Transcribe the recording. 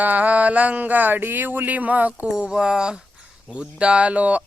ಲಂಗಾಡಿ ಹುಲಿ ಮಾಕುವ ಉದ್ದಾಲೋ.